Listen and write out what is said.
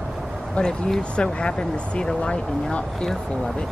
But if you so happen to see the light and you're not fearful of it,